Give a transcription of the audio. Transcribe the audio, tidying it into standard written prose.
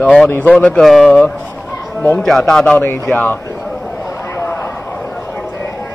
哦，你说那个艋舺大道那一家哦。